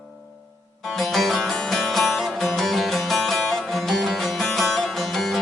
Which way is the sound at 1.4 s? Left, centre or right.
Centre.